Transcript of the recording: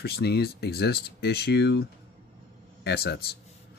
For Sneeze, exist, issue, assets.